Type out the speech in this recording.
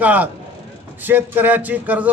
काळात शेतकऱ्याची कर्ज.